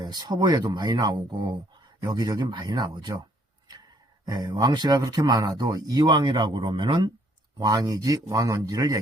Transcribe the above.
서부에도 많이 나오고 여기저기 많이 나오죠. 왕씨가 그렇게 많아도 이왕이라고 그러면은 왕이지 왕언지를.